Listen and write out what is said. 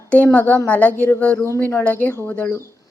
ಅತ್ತೆ ಮಗ ಮಲಗಿರುವ ರೂಮಿನೊಳಗೆ ಹೋದಳು.